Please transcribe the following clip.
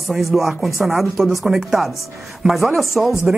Do ar-condicionado todas conectadas. Mas olha só os